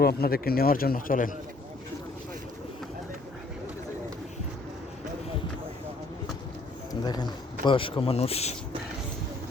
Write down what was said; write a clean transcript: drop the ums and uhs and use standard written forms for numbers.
আপনাদেরকে নেওয়ার জন্য, চলেন। দেখেন বয়স্ক মানুষ।